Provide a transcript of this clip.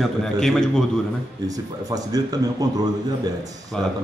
Né? A queima de gordura, né? Isso facilita também o controle da diabetes. Claro.